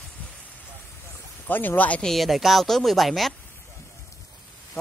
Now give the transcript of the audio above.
Có những loại thì đẩy cao tới 17 mét.